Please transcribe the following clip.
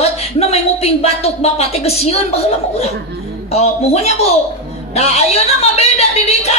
Namanya nguping batuk bapak teh geus sieun baheula mah urang. Oh, muhun nya Bu. Da ayeuna mah beda didikan.